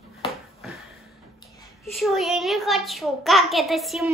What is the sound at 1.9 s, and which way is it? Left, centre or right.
Speech, centre.